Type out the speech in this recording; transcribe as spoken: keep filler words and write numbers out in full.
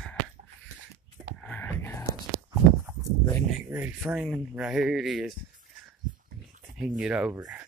Alright, guys. Redneck Ready Freeman, right here it is. He can get over it.